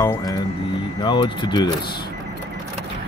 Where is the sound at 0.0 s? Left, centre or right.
Centre.